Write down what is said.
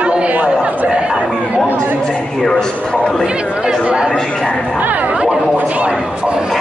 Long way up there, and we want him to hear us properly. As loud as you can now. One more time on the